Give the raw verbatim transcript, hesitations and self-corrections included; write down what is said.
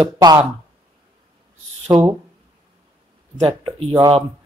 The pan so that your.